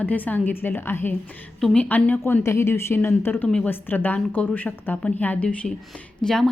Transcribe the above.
मध्ये सांगितलेलं आहे, तुम्ही अन्य कोणत्याही दिवशी नंतर तुम्ही वस्त्रदान करू शकता, पण ह्या दिवशी ज्या.